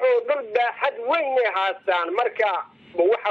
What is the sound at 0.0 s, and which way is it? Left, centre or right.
A man's voice, centre.